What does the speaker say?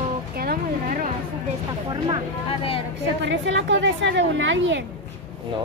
Queda muy raro de esta forma. A ver, se parece a la cabeza de un alien. No.